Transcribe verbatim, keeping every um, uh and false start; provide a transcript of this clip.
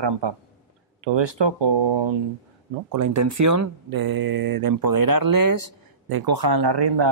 Rampa. Todo esto con, ¿no?, con la intención de, de empoderarles, de que cojan la rienda.